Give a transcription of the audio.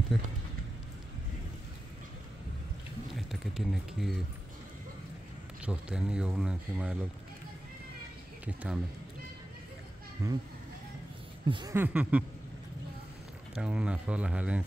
Esta que tiene aquí sostenido uno encima del otro. Aquí están, ¿ves? Están una sola jalencia.